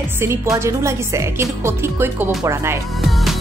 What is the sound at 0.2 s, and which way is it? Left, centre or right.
A woman's voice, centre.